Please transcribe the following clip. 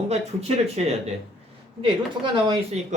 뭔가 조치를 취해야 돼. 근데 루트가 나와 있으니까.